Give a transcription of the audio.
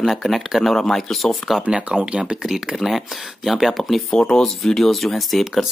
Connect करना है और आप माइक्रोसॉफ्ट का अपने अकाउंट यहाँ पे क्रिएट करना है। यहाँ पे आप अपनी फोटोज वीडियोस जो है सेव कर।